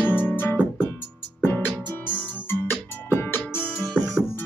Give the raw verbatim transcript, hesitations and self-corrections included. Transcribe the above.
(no speech)